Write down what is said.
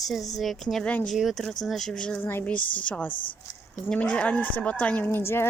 Jak nie będzie jutro, to znaczy przez najbliższy czas. Jak nie będzie ani w sobotę, ani w niedzielę.